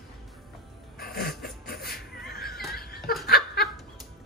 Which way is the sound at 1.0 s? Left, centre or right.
Left.